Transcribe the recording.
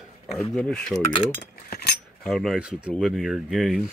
I'm going to show you how nice with the linear gain.